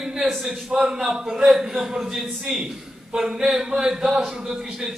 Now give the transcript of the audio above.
Ne se çfarë na pret në përgjegjësi, për ne më e dashur do të kishte.